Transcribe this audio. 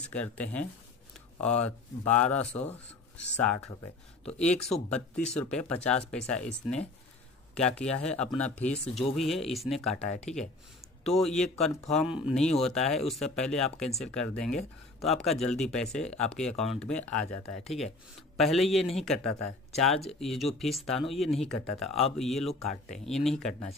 करते हैं और 1260 रुपये, तो 132 रुपये 50 पैसा इसने क्या किया है, अपना फीस जो भी है इसने काटा है, ठीक है। तो ये कंफर्म नहीं होता है, उससे पहले आप कैंसिल कर देंगे तो आपका जल्दी पैसे आपके अकाउंट में आ जाता है, ठीक है। पहले ये नहीं कटता था चार्ज, ये जो फीस था ना ये नहीं कटता था, अब ये लोग काटते हैं, ये नहीं कटना चाहिए।